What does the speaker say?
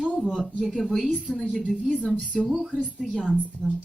Слово, яке воістину є девізом всього християнства.